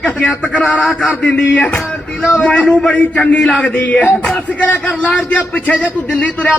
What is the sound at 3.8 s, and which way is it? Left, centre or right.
Speech, left.